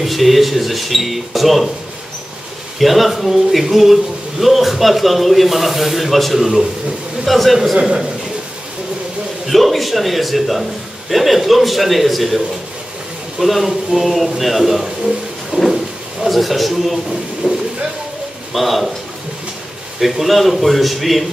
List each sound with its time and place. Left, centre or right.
0.0 s a man's voice: centre
2.8 s a man's voice: centre
9.5 s a man's voice: centre
13.4 s a man's voice: centre
14.4 s a sound: centre
16.3 s a man's voice: centre
17.4 s a sound: right
18.5 s a man's voice: centre
20.0 s a man's voice: centre